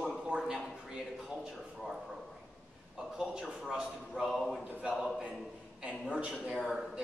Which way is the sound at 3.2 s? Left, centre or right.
Centre.